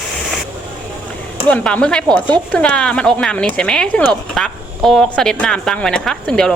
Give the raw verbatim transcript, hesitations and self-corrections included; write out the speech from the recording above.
ลวนปลาหมึกให้พอสุกถึงกับมันออกน้ำอันนี้ใช่ไหมถึงเราตักออกเสด็จน้ำตั้งไว้นะคะซึ่งเดี๋ยวเรา